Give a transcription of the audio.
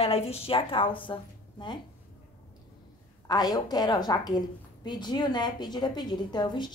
Ela e vestir a calça, né? Aí eu quero, ó, já que ele pediu, né? Pedido é pedido. Então eu vesti.